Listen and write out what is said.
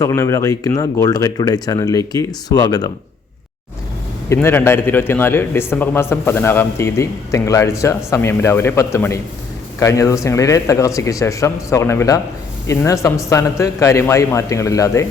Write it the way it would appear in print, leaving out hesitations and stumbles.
സ്വർണ്ണവില അറിയിക്കുന്ന gold rate today ചാനലിലേക്ക് സ്വാഗതം. ഇന്ന് 2024 ഡിസംബർ മാസം 16-ാം തീയതി തിങ്കളാഴ്ച, സമയം രാവിലെ 10 മണി. കഴിഞ്ഞ ദിവസങ്ങളിലെ തകർച്ചയ്ക്ക് ശേഷം സ്വർണ്ണവില ഇന്ന് സംസ്ഥാനത്ത് കാര്യമായി മാറ്റങ്ങളില്ലാതെ.